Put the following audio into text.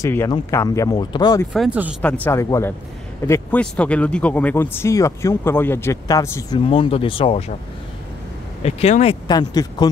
Non cambia molto, però la differenza sostanziale qual è? Ed è questo che lo dico come consiglio a chiunque voglia gettarsi sul mondo dei social, è che non è tanto il